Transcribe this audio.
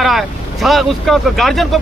रहा है, उसका गार्जियन को।